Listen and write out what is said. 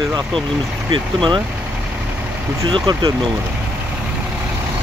Avtobusimiz chiqib ketdi mana. 344 nomeri.